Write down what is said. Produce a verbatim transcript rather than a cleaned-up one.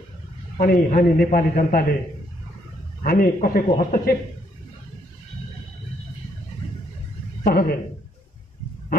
अनि हामी नेपाली जनताले हामी कसैको हस्तक्षेप चाहँदैनौँ।